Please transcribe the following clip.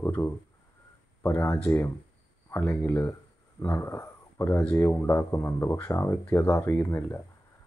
ഒരു പരാജയം അല്ലെങ്കിൽ പരാജയം ഉണ്ടാക്കുന്നുണ്ട്. പക്ഷെ ആ വ്യക്തി അതറിയുന്നില്ല.